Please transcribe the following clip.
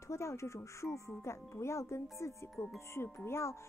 脱掉这种束缚感，不要跟自己过不去，不要。